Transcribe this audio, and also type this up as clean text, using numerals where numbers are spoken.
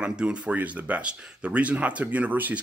I'm doing for you is the best. The reason Hot Tub University is